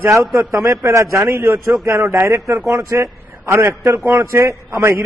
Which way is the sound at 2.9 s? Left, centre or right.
Right.